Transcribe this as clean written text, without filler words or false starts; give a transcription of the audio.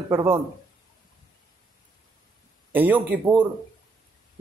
Perdón. En Yom Kippur.